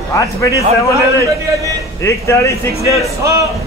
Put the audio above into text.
8 पेटी 7 है, 140 6। 100।